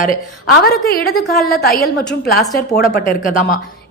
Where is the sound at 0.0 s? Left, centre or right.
Left.